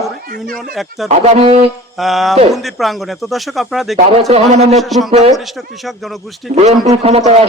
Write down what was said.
Union একতার আগামী মন্দির প্রাঙ্গণে। তো দর্শক, আপনারা দেখতে পাচ্ছেন বাংলাদেশের সংখ্যাগরিষ্ঠ কৃষক জনগোষ্ঠী বিএনপি ক্ষমতায়।